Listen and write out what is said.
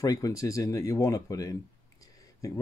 Frequencies in that you want to put in. I think.